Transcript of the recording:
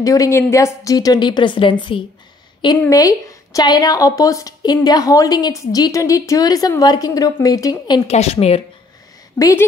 During India's G20 presidency. In May, China opposed India holding its G20 Tourism Working Group meeting in Kashmir. Beijing.